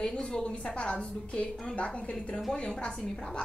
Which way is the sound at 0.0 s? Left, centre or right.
Left.